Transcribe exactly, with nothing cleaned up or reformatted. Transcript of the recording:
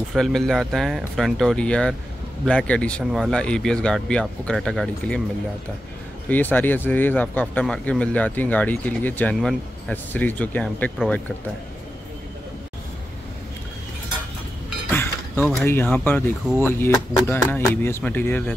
रूफरेल मिल जाता है, फ्रंट और rear black addition वाला A B S guard भी आपको क्रेटा गाड़ी के लिए मिल जाता है। तो ये सारी एसेसरीज आपको आफ्टर मार्केट मिल जाती हैं गाड़ी के लिए, जेन्युइन एसेसरीज जो कि एमटेक प्रोवाइड करता है। तो भाई यहाँ पर देखो ये पूरा है ना A B S material.